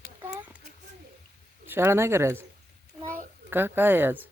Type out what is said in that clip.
काय? शाळा नाही का रे आज? नाही. का, काय आहे आज?